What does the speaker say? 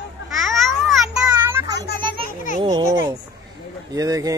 हाँ, अंडा वाला खरीद लेते। ओ ये देखें।